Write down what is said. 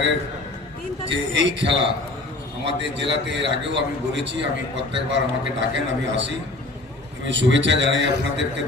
যে এই খেলা আমাদের জেলাতে এর আগেও আমি বলেছি, আমি প্রত্যেকবার আমাকে ডাকেন, আমি আসি। আমি শুভেচ্ছা জানাই আপনাদেরকে।